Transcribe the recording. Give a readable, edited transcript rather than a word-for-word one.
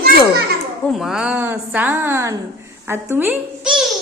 ও মা, সান। আর তুমি?